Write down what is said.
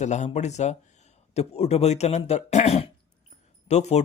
लहानपणीचा. तो फोटो बघितल्यानंतर तो फोटो.